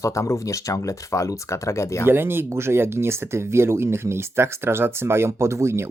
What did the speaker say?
To tam również ciągle trwa ludzka tragedia. W Jeleniej Górze, jak i niestety w wielu innych miejscach, strażacy mają podwójnie